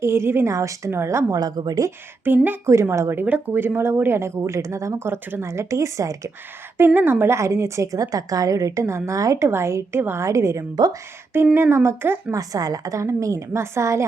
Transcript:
എരിവിനാവശ്യത്തിനുള്ള മുളക് പൊടി, പിന്നെ കുരുമുളക് പൊടി. ഇവിടെ കുരുമുളക് പൊടിയാണ് കൂടുതലിടുന്നത്, അതാകുമ്പോൾ കുറച്ചുകൂടി നല്ല ടേസ്റ്റ് ആയിരിക്കും. പിന്നെ നമ്മൾ അരിഞ്ഞ് വെച്ചേക്കുന്ന തക്കാളിയോട് ഇട്ട് നന്നായിട്ട് വഴറ്റി വാടി വരുമ്പോൾ പിന്നെ നമുക്ക് മസാല, അതാണ് മെയിൻ മസാല.